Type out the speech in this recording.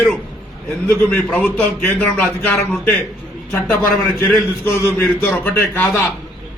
ఎందుకు మీ ప్రభుత్వం కేంద్రంలో అధికారం ఉంటే చట్టపరమైన చర్యలు తీసుకోదు? మీరిద్దరు ఒకటే కాదా?